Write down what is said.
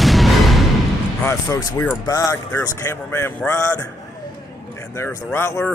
All right, folks, we are back. There's cameraman Brad, and there's the Rattler.